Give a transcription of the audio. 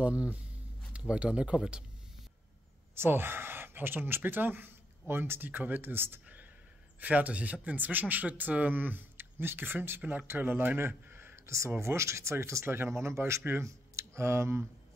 Dann weiter an der Corvette. So, ein paar Stunden später und die Corvette ist fertig. Ich habe den Zwischenschritt nicht gefilmt, ich bin aktuell alleine. Das ist aber wurscht, ich zeige euch das gleich an einem anderen Beispiel.